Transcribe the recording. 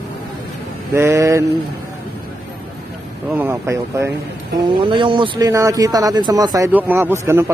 Then, oh, mga okay. Kung ano yung mostly na nakita natin sa mga sidewalk mga boss, ganun pa.